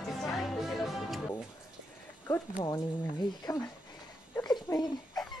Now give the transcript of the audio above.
Good morning, Marie. Come on. Look at me.